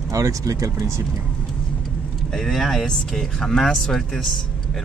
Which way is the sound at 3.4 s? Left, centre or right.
Centre.